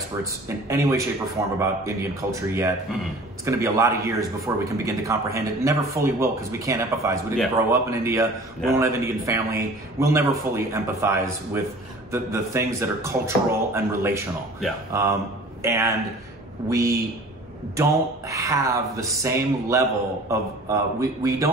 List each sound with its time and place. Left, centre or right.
0.2 s a man's voice: centre